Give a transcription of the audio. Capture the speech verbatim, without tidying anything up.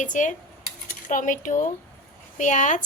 এই যে টমেটো, পেঁয়াজ।